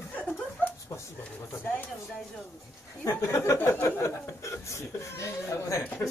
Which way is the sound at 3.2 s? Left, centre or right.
Left.